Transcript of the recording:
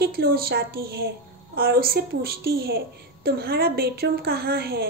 के क्लोज जाती है और उससे पूछती है, तुम्हारा बेडरूम कहाँ है?